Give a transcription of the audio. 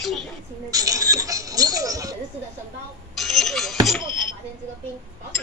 不知情的情况下，如果我诚实的申报，但是我事后才发现这个病，保险。